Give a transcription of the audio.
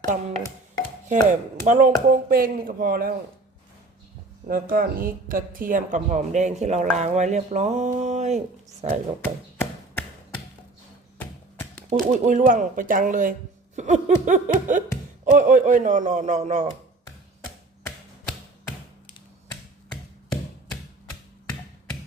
ตำแค่บะลงโป้งเป้งนี่ก็พอแล้ว แล้วก็นี่กระเทียมกับหอมแดงที่เราล้างไว้เรียบร้อย ใส่ลงไป อุ้ยอุ้ยอุ้ยร่วงไปจังเลย โอ้ยโอ้ยโอ้ยนอนอนอนอ